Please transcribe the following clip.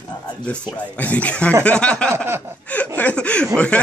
The fourth, I think.